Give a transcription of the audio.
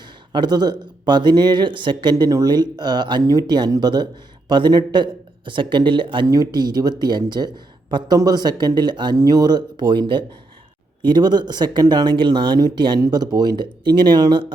അടുത്തത് 17 സെക്കൻഡിനുള്ളിൽ 550, 18 സെക്കൻഡിൽ 525, 19 സെക്കൻഡിൽ 500 പോയിൻറ്റ്, 20 സെക്കൻഡാണെങ്കിൽ 450 പോയിൻറ്റ്. ഇങ്ങനെയാണ്.